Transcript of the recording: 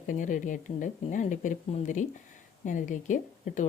കഞ്ഞി റെഡി ആയിട്ടുണ്ട്. പിന്നെ അണ്ടിപ്പരിപ്പ് മുന്തിരി ഞാനിതിലേക്ക് ഇട്ട്.